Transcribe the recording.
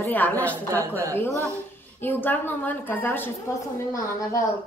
Nešto tako je bilo. I uglavnom on kad završi s poslom imala na veliko.